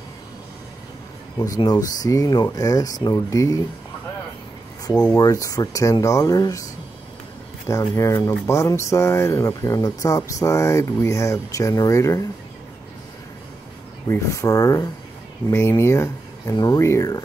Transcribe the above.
Was no C, no S, no D. 4 words for $10. Down here on the bottom side and up here on the top side, we have generator, refer, mania, and rear.